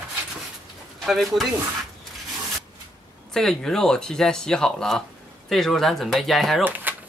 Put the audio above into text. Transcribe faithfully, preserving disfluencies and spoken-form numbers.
还没固定呢。这个鱼肉我提前洗好了啊，这时候咱准备腌一下肉。